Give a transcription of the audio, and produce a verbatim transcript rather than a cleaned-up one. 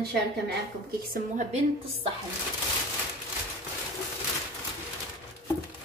نشاركها معاكم كي يسموها بنت الصحن.